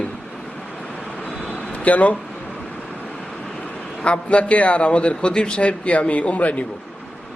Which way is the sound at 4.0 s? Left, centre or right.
Left.